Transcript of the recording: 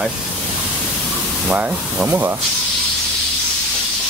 Mas vamos lá.